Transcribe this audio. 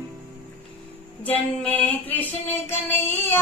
जन्मे कृष्ण कन्हैया।